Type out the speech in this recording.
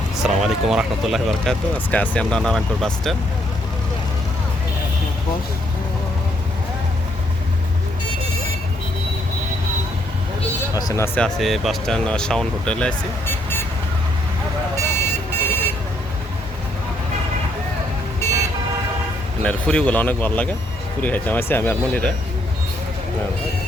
আসসালামু আলাইকুম রহমতুল্লাহ বরকাত। আজকে আছি আমরা নারায়ণপুর বাস স্ট্যান্ড। আসেন আছে আছে বাস স্ট্যান্ড শাওন হোটেলে আছি। এনার পুরিগুলো অনেক ভালো লাগে, পুরি খাইতে আছি আমি আর মনিরা।